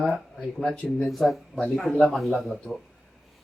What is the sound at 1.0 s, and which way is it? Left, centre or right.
Speech, centre.